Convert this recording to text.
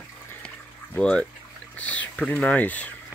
But it's pretty nice.